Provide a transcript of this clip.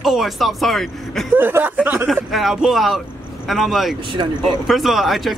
Oh, I stopped, sorry. And I pull out, and I'm like, shit on your dick. Oh, first of all, I checked.